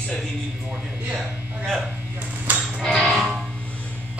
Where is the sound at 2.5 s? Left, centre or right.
Right.